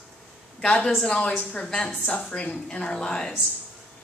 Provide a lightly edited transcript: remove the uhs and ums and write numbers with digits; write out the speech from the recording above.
God doesn't always prevent suffering in our lives.